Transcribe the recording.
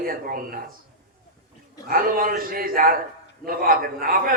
নাস। ভালো মানুষ সেই যার নফা। নাফে।